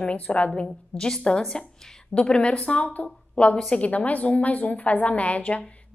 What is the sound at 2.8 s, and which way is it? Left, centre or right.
Speech, left.